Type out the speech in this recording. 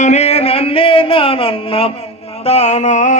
நன்னே நானண்ணாம் தானா.